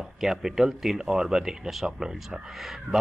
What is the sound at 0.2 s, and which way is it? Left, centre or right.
Speech, centre.